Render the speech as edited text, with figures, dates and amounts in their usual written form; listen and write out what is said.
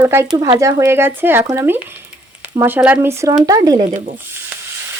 হালকা একটু ভাজা হয়ে গেছে, এখন আমি মশলার মিশ্রণটা ঢেলে দেব।